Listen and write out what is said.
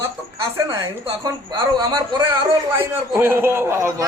তো আসে নাই, ও তো এখন আরো আমার পরে আরো লাইনের পরে। ও বাবা।